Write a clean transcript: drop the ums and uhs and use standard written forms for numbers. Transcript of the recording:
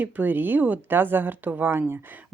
Період для загартування.